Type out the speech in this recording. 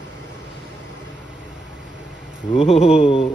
Ooh.